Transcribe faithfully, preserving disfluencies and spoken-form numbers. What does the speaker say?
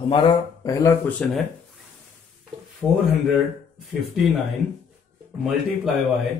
हमारा पहला क्वेश्चन है four hundred fifty nine multiply by.